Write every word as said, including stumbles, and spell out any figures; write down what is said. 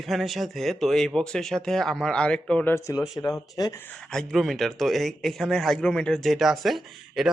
ফ্যানের সাথে তো এই বক্সের সাথে আমার আরেকটা অর্ডার ছিল, সেটা হচ্ছে হাইগ্রোমিটার। তো এই এখানে হাইগ্রোমিটার যেটা আছে এটা।